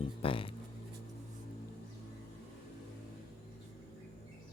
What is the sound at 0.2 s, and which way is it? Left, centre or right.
Speech, left.